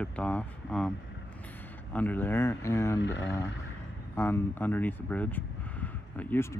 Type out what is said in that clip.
Chipped off under there and on underneath the bridge. It used to